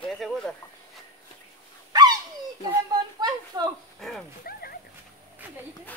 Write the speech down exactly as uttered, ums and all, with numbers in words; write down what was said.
¿Qué segunda? ¡Ay! ¡Qué buen puesto!